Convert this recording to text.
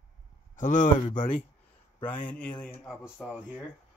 Hello everybody, Brian Alien Apostol here.